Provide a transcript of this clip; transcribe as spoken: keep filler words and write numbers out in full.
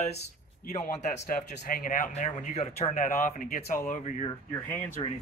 You don't want that stuff just hanging out in there when you go to turn that off and it gets all over your, your hands or anything.